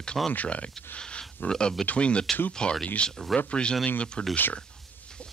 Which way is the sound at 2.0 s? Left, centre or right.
Left.